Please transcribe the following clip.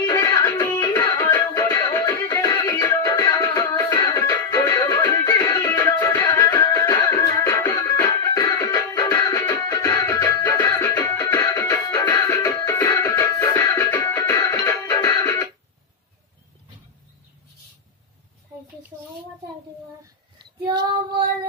Thank you so much everyone. जो बोल।